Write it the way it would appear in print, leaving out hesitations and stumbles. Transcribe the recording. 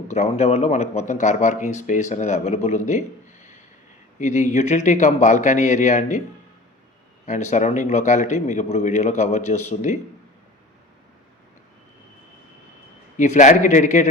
Ground లెవెల్లో మనకు మొత్తం car parking space అనేది అవైలబుల్ ఉంది. ఇది utility come balcony area అండి. And surrounding locality మీకు ఇప్పుడు వీడియోలో కవర్ చేస్తుంది. ఈ ఫ్లాట్కి డెడికేటెడ్.